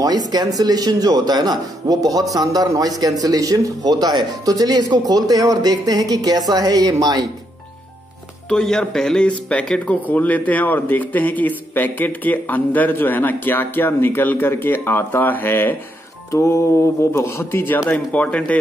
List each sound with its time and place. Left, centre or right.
0.0 s speech: right
8.5 s speech: centre; by 15.7 s left
16.3 s music: left
17.1 s a man's voice: left
17.8 s speech: left